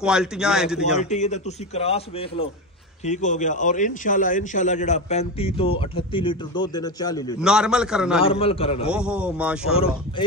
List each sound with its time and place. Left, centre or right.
0.0 s a man's voice: centre
0.9 s a man's voice: left
7.3 s a man's voice: centre
8.2 s a man's voice: centre
8.9 s a man's voice: centre